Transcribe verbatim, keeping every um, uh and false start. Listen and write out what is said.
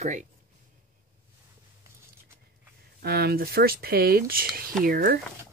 Great. Um, the first page here.